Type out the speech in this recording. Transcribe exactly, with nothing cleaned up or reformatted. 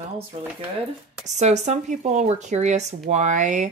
Smells really good. So some people were curious why.